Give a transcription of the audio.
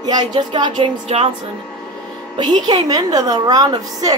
Yeah, he just got James Johnson. But he came into the round of 6.